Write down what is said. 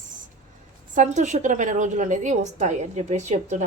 సంతోషకరమైన రోజులు అనేది వస్తాయి అని చెప్పేసి చెప్తున్నారు.